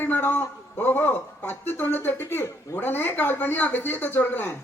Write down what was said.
Madam. ஓஹோ, 1098க்கு உடனே கால் பண்ணி நான் விஷயத்தை சொல்றேன்.